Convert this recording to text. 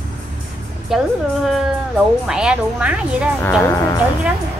Chữ đụ mẹ đụ má gì đó, chữ gì đó.